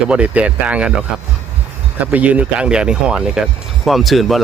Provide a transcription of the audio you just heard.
ก็บ่ได้แตกต่างกันดอกครับ ถ้าไปยืนอยู่กลางแดดนี่ฮ้อนนี่ก็ความชื้นบ่